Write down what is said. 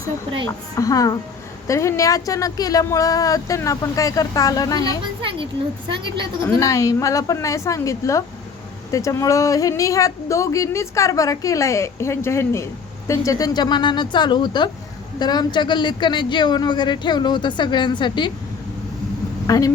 Surprise. हां, तर ह्यांनी अचानक केल्यामुळं त्यांना पण काय करता आलं नाही. पण सांगितलं होतं, सांगितलं होतं का तुला? नाही, मला पण नाही सांगितलं. त्याच्यामुळं ह्यांनी ह्या दोघींनीच कारभार केलाय. ह्यांच्या ह्यांनी त्यांच्या त्यांच्या मनानं चालू होतं. तर आमच्या गल्लीत का नाही जेवण वगैरे ठेवलं होतं सगळ्यांसाठी आणि.